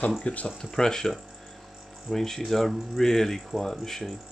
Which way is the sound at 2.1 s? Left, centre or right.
Centre.